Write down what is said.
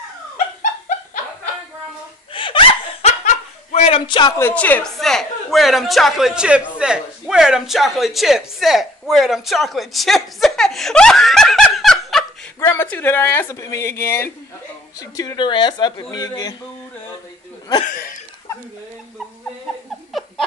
What kind, Grandma? Where them chocolate chips at? Where them chocolate chips at? Where them chocolate chips at? Where them chocolate chips at? Grandma tooted her ass up at me again. She tooted her ass up at me again. Tooted and booted.